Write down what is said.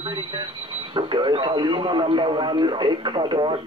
Delta Lima number 1, Ecuador.